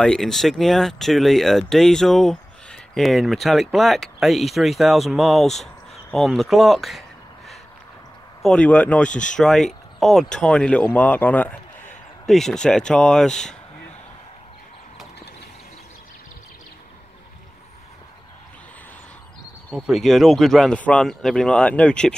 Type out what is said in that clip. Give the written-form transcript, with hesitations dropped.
Insignia 2 litre diesel in metallic black, 83,000 miles on the clock. Bodywork nice and straight, odd tiny little mark on it. Decent set of tyres. All pretty good, all good round the front and everything like that. No chips.